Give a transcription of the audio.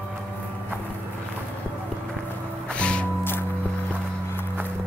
(no speech)